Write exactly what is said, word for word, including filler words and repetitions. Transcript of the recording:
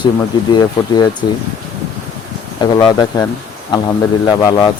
মুরগি দিয়ে ফুটিয়েছি। এগুলো দেখেন, আলহামদুলিল্লাহ ভালো আছে।